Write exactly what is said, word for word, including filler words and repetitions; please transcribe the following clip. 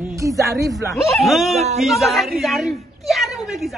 Qu'ils arrivent là. Non, qu'ils arrivent. Qu'ils arrivent. Qui arrive ou bien qu'ils